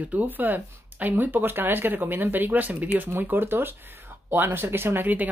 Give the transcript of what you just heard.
YouTube hay muy pocos canales que recomienden películas en vídeos muy cortos, o a no ser que sea una crítica.